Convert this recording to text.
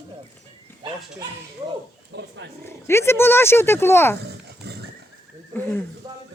Звідси було ще втекло.